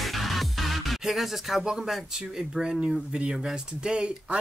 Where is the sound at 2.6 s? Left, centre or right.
Centre.